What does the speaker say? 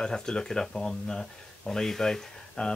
I'd have to look it up on eBay.